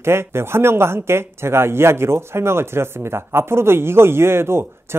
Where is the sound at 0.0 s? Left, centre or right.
Right.